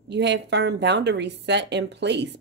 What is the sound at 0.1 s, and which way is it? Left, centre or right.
Speech, right.